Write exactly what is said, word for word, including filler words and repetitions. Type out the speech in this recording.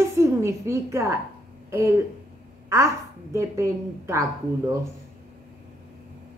¿Qué significa el As de Pentáculos?